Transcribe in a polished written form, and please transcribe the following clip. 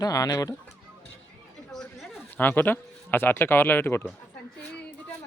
ఆనే కొట్టు. కొట్టు, అసలు అట్లే కవర్లో పెట్టి కొట్టు.